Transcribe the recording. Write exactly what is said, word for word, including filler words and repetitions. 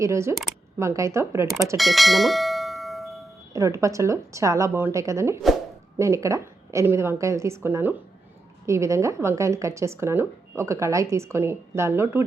ఈరోజు వంకాయతో రొట్టె పచ్చడి చేసుకుందామా? రొట్టె పచ్చళ్ళు చాలా బాగుంటాయి కదండి. నేను ఇక్కడ ఎనిమిది వంకాయలు తీసుకున్నాను. ఈ విధంగా వంకాయలు కట్ చేసుకున్నాను. ఒక కళాయి తీసుకొని దానిలో టూ.